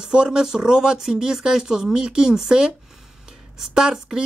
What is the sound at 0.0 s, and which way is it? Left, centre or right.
Speech, centre.